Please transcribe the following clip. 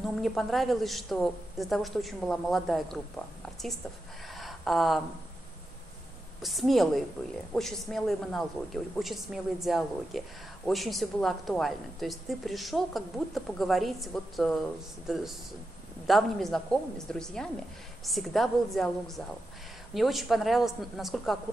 Но мне понравилось, что из-за того, что очень была молодая группа артистов, смелые были, очень смелые монологи, очень смелые диалоги, очень все было актуально. То есть ты пришел как будто поговорить вот с давними знакомыми, с друзьями, всегда был диалог с залом. Мне очень понравилось, насколько аккуратно.